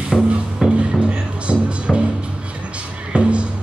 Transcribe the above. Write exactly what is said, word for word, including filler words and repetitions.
And experience.